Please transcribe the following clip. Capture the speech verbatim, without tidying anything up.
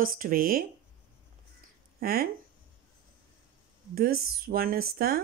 First way, and this one is the.